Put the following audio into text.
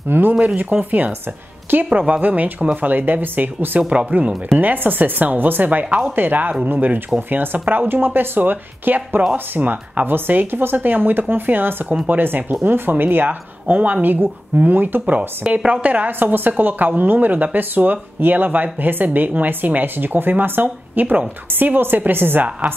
Número de confiança, que provavelmente, como eu falei, deve ser o seu próprio número. Nessa seção, você vai alterar o número de confiança para o de uma pessoa que é próxima a você e que você tenha muita confiança, como por exemplo, um familiar ou um amigo muito próximo. E aí, para alterar, é só você colocar o número da pessoa e ela vai receber um SMS de confirmação e pronto. Se você precisar